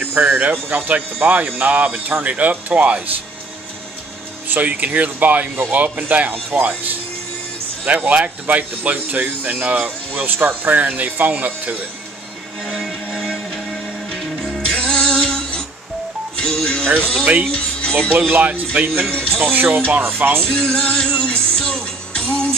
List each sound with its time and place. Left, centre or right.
0.0 s speech: right
4.6 s speech: right
10.1 s speech: right
12.6 s music: centre
16.8 s speech: right
17.5 s speech: centre
18.3 s speech: right
19.0 s speech: centre
19.5 s speech: right
20.4 s music: centre